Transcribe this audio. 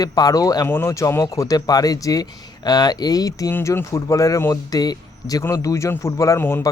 পারো, এমনও চমক হতে পারে যে এই তিনজন ফুটবলারের মধ্যে যে কোনো দুইজন ফুটবলার মোহনবাগান।